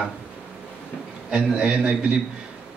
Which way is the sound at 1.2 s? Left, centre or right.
Centre.